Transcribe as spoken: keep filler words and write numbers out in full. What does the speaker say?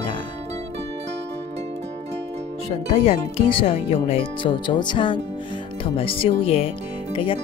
順德人經常用嚟做早餐同埋宵夜嘅一。